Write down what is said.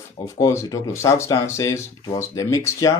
Of course, we talked of substances. It was the mixture.